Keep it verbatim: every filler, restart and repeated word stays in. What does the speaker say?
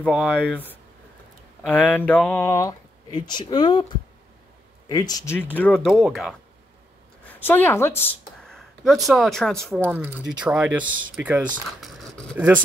Revive, and uh, H oop, H G Gginoga. So yeah, let's let's uh, transform Detritus, because this.